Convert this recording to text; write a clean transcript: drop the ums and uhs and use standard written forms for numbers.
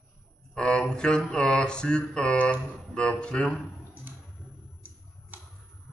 We can see the flame.